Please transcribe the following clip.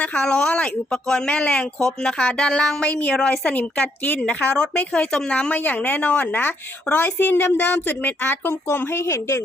นะคะล้ออะไหล่อุปกรณ์แม่แรงครบนะคะ ด้านล่างไม่มีรอยสนิมกัดกินนะคะ รถไม่เคยจมน้ำมาอย่างแน่นอนนะ รอยซีลเดิมๆจุดเม็ดอาร์ตกลมๆให้เห็นเด่น